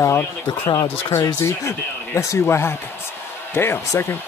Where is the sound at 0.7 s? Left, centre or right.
Left.